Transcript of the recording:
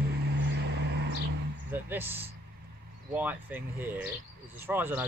That this white thing here is, as far as I know,